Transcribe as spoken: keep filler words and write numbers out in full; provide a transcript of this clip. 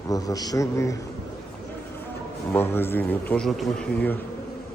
На гашенні. В магазині теж трохи є.